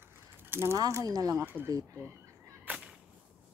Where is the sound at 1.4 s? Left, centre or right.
Right.